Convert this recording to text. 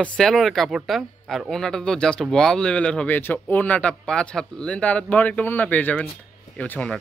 স্যালোয়ারের কাপড়টা, আর ওড়নাটা তো জাস্ট ওয়াও লেভেলের হবে। এ হচ্ছে ওড়নাটা 5 হাত লেন্থ, আর বড় একটা ওড়না পেয়ে যাবেন। এ হচ্ছে ওড়নাটা।